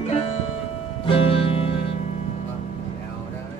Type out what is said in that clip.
(no speech)